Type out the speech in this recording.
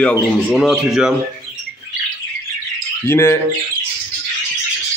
Yavrumuz, onu atacağım. Yine.